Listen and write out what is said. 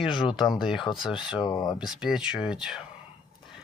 Їжу, там, де їх оце все обезпечують.